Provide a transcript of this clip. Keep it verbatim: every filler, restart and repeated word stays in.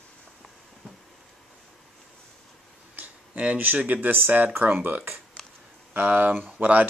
And you should get this sad Chromebook. Um, what I